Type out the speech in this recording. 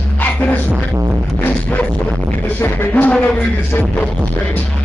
After this night, these places will never be the same, and you will never be the same.